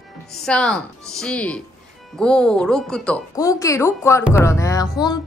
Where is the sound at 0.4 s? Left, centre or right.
Centre.